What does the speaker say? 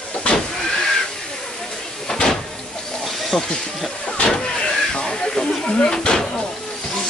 Oh,